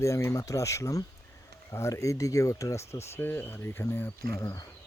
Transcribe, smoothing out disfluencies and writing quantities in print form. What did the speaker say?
দিয়ে আমি মাত্র আসলাম। আর এই দিকেও একটা রাস্তা আছে। আর এখানে আপনার।